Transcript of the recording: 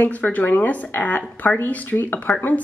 Thanks for joining us at Pardee Street Apartments.